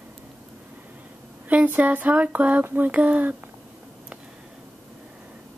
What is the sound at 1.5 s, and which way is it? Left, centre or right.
Speech, right.